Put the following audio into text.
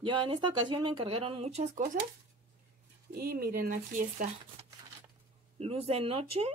Yo en esta ocasión me encargaron muchas cosas. Y miren, aquí está. Luz de noche.